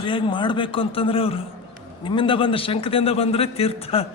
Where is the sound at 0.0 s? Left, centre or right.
Centre.